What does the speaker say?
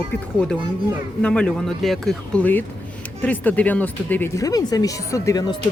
Підходи он намальовано, для яких плит. 399 гривень замість 699.